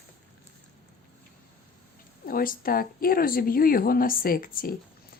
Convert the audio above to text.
Ось так. І розіб'ю його на секції.